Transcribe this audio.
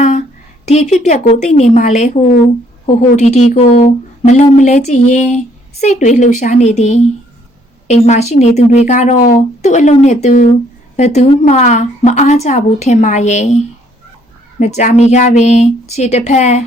ဒီအဖြစ်ပျက်ကိုသိနေမှလဲဟုဟိုဟိုဒီဒီကိုမလုံမလဲကြည့်ရင်စိတ်တွေလှုပ်ရှားနေသည်။အိမ်မှာရှိနေသူတွေကတော့သူ့အလုံးနဲ့သူဘယ်သူမှမအားကြဘူးထင်ပါရဲ့။မကြာမီကပင်ခြေတစ်ဖက်။